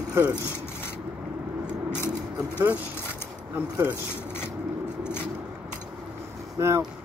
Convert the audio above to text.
Push and push and push. Now,